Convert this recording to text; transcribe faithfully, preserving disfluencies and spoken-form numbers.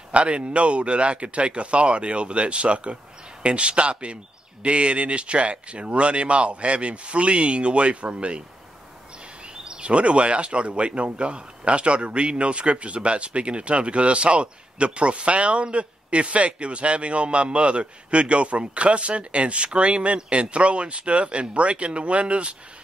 I didn't know that I could take authority over that sucker and stop him dead in his tracks and run him off, have him fleeing away from me. So anyway, I started waiting on God. I started reading those scriptures about speaking in tongues because I saw the profound effect it was having on my mother, who'd go from cussing and screaming and throwing stuff and breaking the windows.